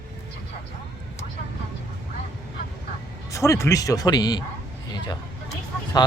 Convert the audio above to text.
소리 들리시죠? 소리. 예, 자,